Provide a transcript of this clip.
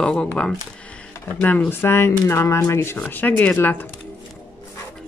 Dolgokban. Tehát nem muszáj, na már meg is van a segédlet.